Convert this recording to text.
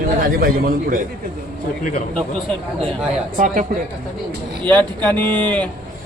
झाली पाहिजे म्हणून पुढे. डॉक्टर साहेब पुढे या. या ठिकाणी.